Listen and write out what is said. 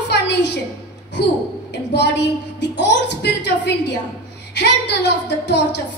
Of our nation, who, embodying the old spirit of India, held aloft the torch of